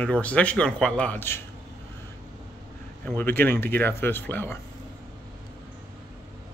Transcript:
Inodorus has actually gone quite large, and we're beginning to get our first flower.